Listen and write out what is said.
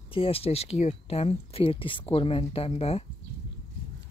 Úgyhogy este is kijöttem, 9:30-kor mentem be.